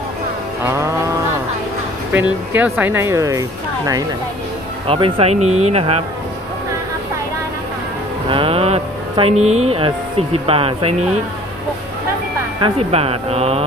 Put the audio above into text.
อ๋อ เป็นแก้วไซส์ไหนเอ่ย ไหนไหน อ๋อ เป็นไซส์นี้นะครับ ลูกค้า up size ได้นะคะ ไซส์นี้40 บาท ไซส์นี้ 50 บาท 50 บาท อ๋อ